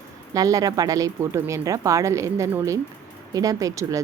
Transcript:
நல்லற படலை பூட்டும் என்ற பாடல் எந்த நூலில் இடம்பெற்றுள்ளது?